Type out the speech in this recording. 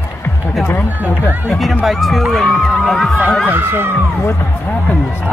Like a drum? No. Okay. We beat them by 2 and maybe 5. Okay, so what happened this time?